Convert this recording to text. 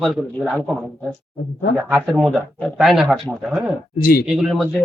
এগুলো আনকমন হাতের মোজা, চায়না হাত মোজা। হ্যাঁ জি। এগুলোর মধ্যে।